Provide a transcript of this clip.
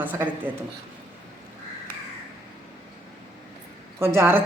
மசக்கடை சேர்த்தணும். கொஞ்சம்.